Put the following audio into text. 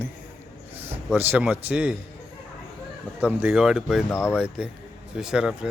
వర్షం వచ్చి మొత్తం దిగబడిపోయింది ఆవు అయితే. చూసారా ఫ్రెండ్స్?